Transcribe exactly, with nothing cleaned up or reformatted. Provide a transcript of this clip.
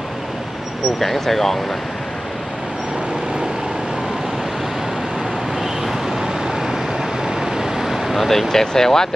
Khu cảng Sài Gòn nè. À, tiện kẹt xe quá.